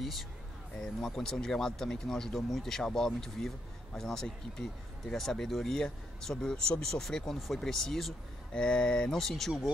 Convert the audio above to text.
Numa condição de gramado também que não ajudou muito, deixar a bola muito viva, mas a nossa equipe teve a sabedoria, soube sofrer quando foi preciso, não sentiu o gol.